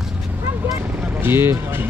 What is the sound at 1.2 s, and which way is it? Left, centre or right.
Speech, right.